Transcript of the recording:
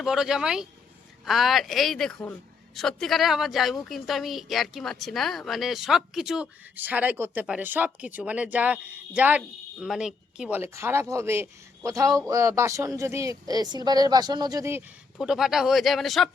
বড় জামাই। আর এই দেখুন, সত্যিকারে আমার জামাইবাবু কিন্তু আমি ইয়ার্কি মারছি না, মানে সব কিছু সারাই করতে পারে, সব কিছু, মানে যা যা মানে কি বলে খারাপ হবে, কোথাও বাসন যদি সিলভারের বাসনও যদি ফুটো ফাটা হয়ে যায়, মানে সব।